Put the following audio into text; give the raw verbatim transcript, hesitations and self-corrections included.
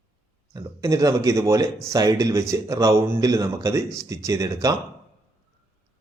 കണ്ടോ? എന്നിട്ട് നമുക്ക് ഇതുപോലെ സൈഡിൽ വെച്ച് റൗണ്ടിൽ നമുക്കത് സ്റ്റിച്ച് ചെയ്തെടുക്കാം.